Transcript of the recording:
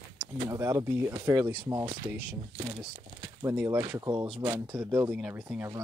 You know, that'll be a fairly small station. I just, when the electrical is run to the building and everything, I run